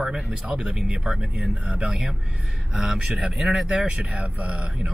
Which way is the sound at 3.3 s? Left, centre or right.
Centre.